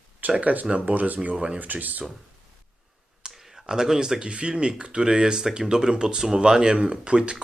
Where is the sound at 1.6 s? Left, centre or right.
Right.